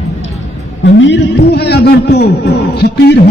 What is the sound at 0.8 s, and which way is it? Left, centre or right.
A man's voice, left.